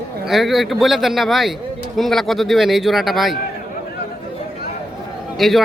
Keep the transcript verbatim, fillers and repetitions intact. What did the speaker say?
একটু- একটু বলে দেন না ভাই, কোনগুলা কত দিবেন এই জোড়াটা ভাই? এই জোড়া।